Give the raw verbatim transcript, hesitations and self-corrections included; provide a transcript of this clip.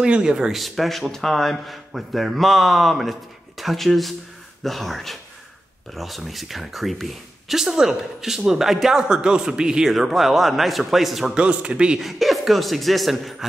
Clearly a very special time with their mom, and it, it touches the heart, but it also makes it kind of creepy. Just a little bit, just a little bit. I doubt her ghost would be here. There are probably a lot of nicer places her ghost could be if ghosts exist, and I